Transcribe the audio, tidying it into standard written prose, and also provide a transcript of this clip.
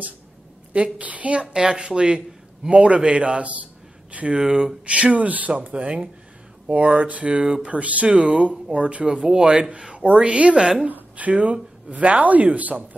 It can't actually motivate us to choose something or to pursue or to avoid or even to value something.